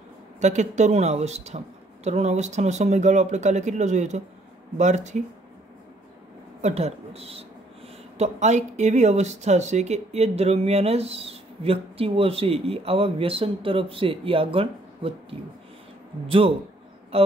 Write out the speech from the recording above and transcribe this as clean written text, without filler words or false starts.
તો કે તરુણાવસ્થામાં. તરુણાવસ્થાનો સમયગાળો આપણે કાલે કેટલો જોયો હતો? 12થી 18 વર્ષ. તો આ એક એવી અવસ્થા છે કે એ દરમિયાન જ વ્યક્તિઓ છે એ આવા વ્યસન તરફ છે એ આગળ વધતી હોય. જો આ